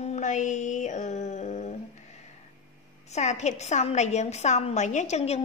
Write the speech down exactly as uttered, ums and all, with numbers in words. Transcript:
នៃអឺសារធាតុផ្សំដែលយើងផ្សំមិញអញ្ចឹងយើង។